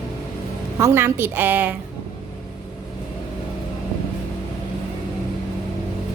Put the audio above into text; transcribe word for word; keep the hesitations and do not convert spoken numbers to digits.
ห้องน้ำติดแอร์